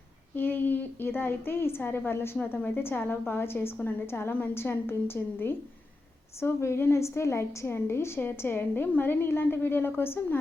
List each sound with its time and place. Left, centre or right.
0.3 s a woman's voice: left